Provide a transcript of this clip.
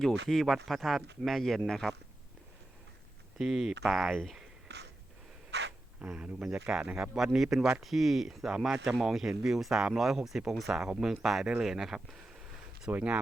อยู่ที่วัดพระธาตุแม่เย็นนะครับ ที่ปาย ดูบรรยากาศนะครับ วัดนี้เป็นวัดที่สามารถจะมองเห็นวิว 360 องศาของเมืองปายได้เลยนะครับ สวยงาม